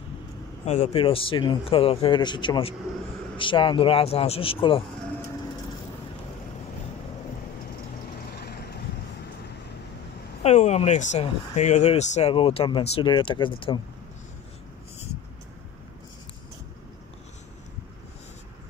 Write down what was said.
Ez a piros színű, az a Kőrösi Csoma Sándor általános iskola. Ha jól emlékszem, még az ősszel voltam bent szülőértekezleten.